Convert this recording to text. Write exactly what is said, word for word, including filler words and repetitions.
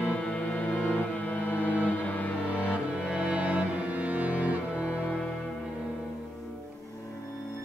(no speech)